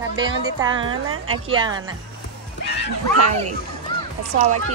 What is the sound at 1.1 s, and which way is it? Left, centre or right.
Speech, right.